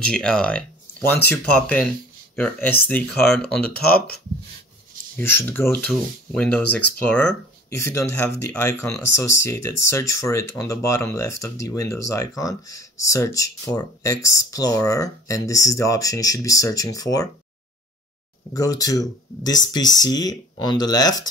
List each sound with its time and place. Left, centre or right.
0.0 s speech: centre
3.7 s speech: left
5.1 s speech: centre
18.5 s speech: centre